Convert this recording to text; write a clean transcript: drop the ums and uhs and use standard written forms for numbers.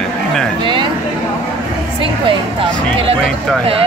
Em média. 50. Porque ele é todo 50 reais.